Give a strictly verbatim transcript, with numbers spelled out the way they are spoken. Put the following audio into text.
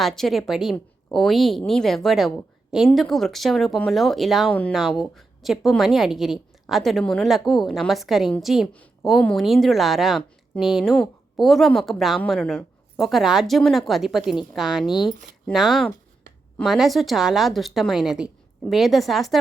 ఆశ్చర్యపడి, ఓయి, నీవెవ్వడవు? ఎందుకు వృక్షరూపములో ఇలా ఉన్నావు? చెప్పుమని అడిగిరి. అతడు మునులకు నమస్కరించి, ఓ మునీంద్రులారా, నేను పూర్వమొక బ్రాహ్మణుడను. ఒక రాజ్యమునకు అధిపతిని. కానీ నా మనసు చాలా దుష్టమైనది. వేదశాస్త్ర.